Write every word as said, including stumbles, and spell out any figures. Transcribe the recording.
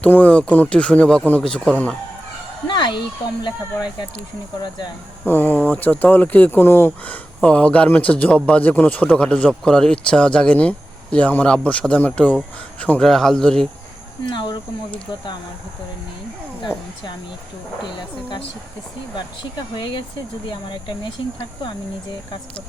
তুমি কোনো টিউশনি বা কোনো কিছু করো না? না, এই কম লেখাপড়ায় কি আর টিউশনি করা যায়? ও আচ্ছা, তাহলে কি কোনো গার্মেন্টসের জব বা যে কোনো ছোটোখাটো জব করার ইচ্ছা জাগেনি যে আমার আব্বুর সাথে আমি একটু সংসারে হাল ধরি? না, ওরকম অভিজ্ঞতা আমার ভিতরে নেই। গার্মেন্টসে আমি একটু টেলার্সের কাজ শিখতেছি, বাট শেখা হয়ে গেছে। যদি আমার একটা মেশিন থাকতো আমি নিজে কাজ করতাম।